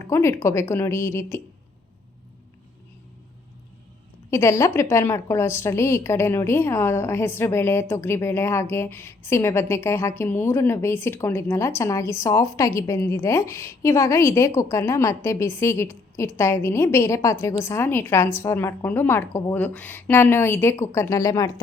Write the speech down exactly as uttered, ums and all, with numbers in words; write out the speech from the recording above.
ಮಾಡ್ಕೊಂಡು ಇಟ್ಕೋಬೇಕು ನೋಡಿ ಈ ರೀತಿ. ಇದೆಲ್ಲ ಪ್ರಿಪೇರ್ ಮಾಡ್ಕೊಳ್ಳೋ ಅಷ್ಟರಲ್ಲಿ ಈ ಕಡೆ ನೋಡಿ, ಹೆಸರುಬೇಳೆ, ತೊಗರಿಬೇಳೆ ಹಾಗೆ ಸೀಮೆ ಬದನೆಕಾಯಿ ಹಾಕಿ ಮೂರನ್ನು ಬೇಯಿಸಿಟ್ಕೊಂಡಿದ್ನಲ್ಲ, ಚೆನ್ನಾಗಿ ಸಾಫ್ಟಾಗಿ ಬೆಂದಿದೆ. ಇವಾಗ ಇದೇ ಕುಕ್ಕರ್ನ ಮತ್ತೆ ಬಿಸಿಗೆ ಇಟ್ ಇಡ್ತಾ ಇದ್ದೀನಿ. ಬೇರೆ ಪಾತ್ರೆಗೂ ಸಹ ನೀವು ಟ್ರಾನ್ಸ್ಫರ್ ಮಾಡಿಕೊಂಡು ಮಾಡ್ಕೋಬೋದು. ನಾನು ಇದೇ ಕುಕ್ಕರ್ನಲ್ಲೇ ಮಾಡ್ತಾ.